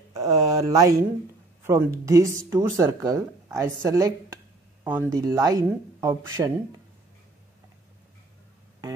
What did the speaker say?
Line from these two circle. I select on the line option.